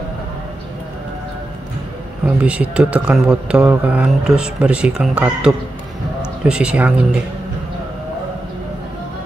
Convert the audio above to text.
Habis itu tekan botol kan, terus bersihkan katup, terus isi angin deh.